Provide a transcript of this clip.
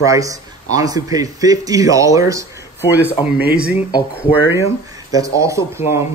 Price. Honestly paid $50 for this amazing aquarium that's also plumb.